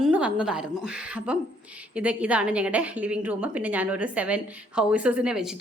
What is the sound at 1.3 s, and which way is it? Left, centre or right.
A woman's voice, centre.